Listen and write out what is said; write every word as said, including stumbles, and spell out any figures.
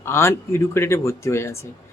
আনএডুকেটেডে ভর্তি হয়ে আছে।